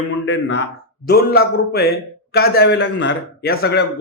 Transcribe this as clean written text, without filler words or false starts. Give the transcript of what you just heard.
मुंडेंना 2 लाख रुपये का द्यावे लागणार? या सगळ्या.